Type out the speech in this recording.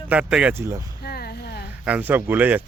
হাঁটতে গেছিলাম। হ্যাঁ হ্যাঁ, এখন সব গলে যাচ্ছে।